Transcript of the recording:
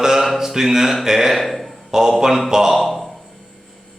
String A open pa.